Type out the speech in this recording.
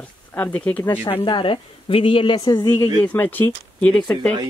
आप देखिए कितना शानदार है, विद ये लेसेस दी गई है इसमें अच्छी, ये देख सकते हैं।